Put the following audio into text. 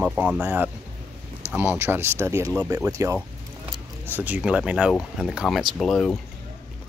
Up on that. I'm going to try to study it a little bit with y'all so that you can let me know in the comments below.